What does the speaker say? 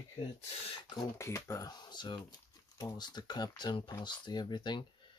Goalkeeper. So pass the captain, pass the everything.